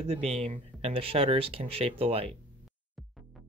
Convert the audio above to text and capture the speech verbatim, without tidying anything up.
The beam, and the shutters can shape the light.